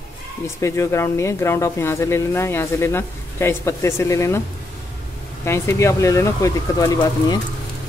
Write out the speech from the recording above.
इस पे जो ग्राउंड नहीं है, ग्राउंड आप यहाँ से ले लेना, यहाँ से लेना, चाहे इस पत्ते से ले लेना, कहीं से भी आप ले लेना, कोई दिक्कत वाली बात नहीं है।